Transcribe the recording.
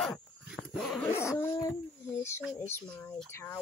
This one is my tower.